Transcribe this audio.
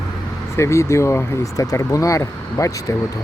Це відео із Татарбунар. Бачите, от.